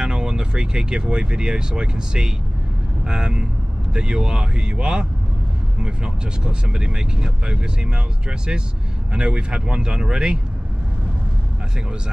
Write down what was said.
Channel on the 3K giveaway video so I can see that you are who you are, and we've not just got somebody making up bogus email addresses. I know we've had one done already. I think it was